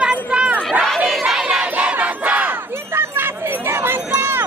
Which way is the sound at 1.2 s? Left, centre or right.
Centre.